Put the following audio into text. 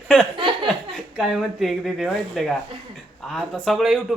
काय म्हणते एक दीदी माहितलं का? आता सगळ्या युट्यूब.